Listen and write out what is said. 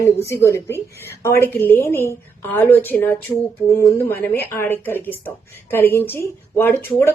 ఉసిగొలిపి వాడికి లేని ఆలోచన చూపు ముందు మనమే ఆడికి కలిగిస్తాం. కలిగించి వాడు చూడ.